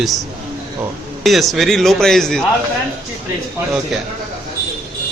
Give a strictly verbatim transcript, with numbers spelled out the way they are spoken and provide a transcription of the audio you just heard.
Oh yes, very low price. All brand cheap price. Okay.